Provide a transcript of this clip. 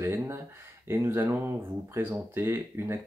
Et nous allons vous présenter une